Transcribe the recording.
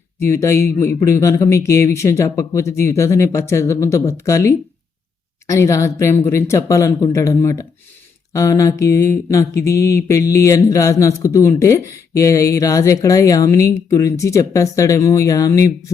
జీవిత ఇప్పుడు కనుక మీకు ఏ విషయం చెప్పకపోతే జీవితాంతం నేను పశ్చాత్తాపంతో బతకాలి అని రాజ్ ప్రేమ గురించి చెప్పాలనుకుంటాడనమాట. నాకు ఇది పెళ్ళి అని రాజు నసుకుతూ ఉంటే ఈ రాజు ఎక్కడ యామిని గురించి చెప్పేస్తాడేమో, యామిని.